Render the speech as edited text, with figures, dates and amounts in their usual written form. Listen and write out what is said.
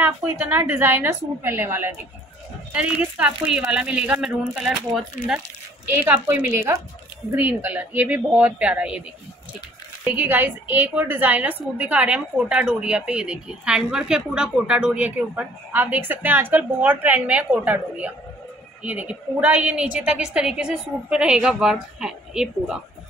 आपको इतना designer suit मिलने वाला है। देखिए कलर इसका आपको ये वाला मिलेगा मैरून कलर, बहुत सुंदर। एक आपको ये मिलेगा ग्रीन कलर, ये भी बहुत प्यारा है, ये देखिए। ठीक है, देखिए गाइज एक और डिजाइनर सूट दिखा रहे हैं हम कोटा डोरिया पे। ये देखिए हैंडवर्क है पूरा कोटा डोरिया के ऊपर, आप देख सकते हैं आजकल बहुत ट्रेंड में है कोटा डोरिया। ये देखिए पूरा ये नीचे तक इस तरीके से सूट पे रहेगा वर्क है ये पूरा।